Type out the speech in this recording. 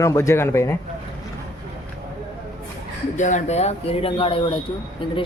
బొజ్జ కనిపోయినాయి. బుజ్జ గణపయ్య కిరీటం కాడ చూడొచ్చు. వెంకటేశ్వర.